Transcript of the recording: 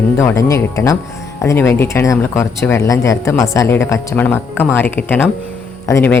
വെന്തുടഞ്ഞ് കിട്ടണം. അതിന് വേണ്ടിയിട്ടാണ് നമ്മൾ കുറച്ച് വെള്ളം ചേർത്ത് മസാലയുടെ പച്ചമണമൊക്കെ മാറി കിട്ടണം. അതിന്.